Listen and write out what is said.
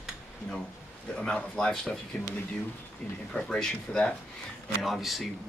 You know, the amount of live stuff you can really do in preparation for that. And obviously,